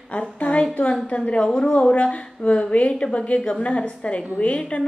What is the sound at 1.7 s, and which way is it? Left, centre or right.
A woman's voice, left.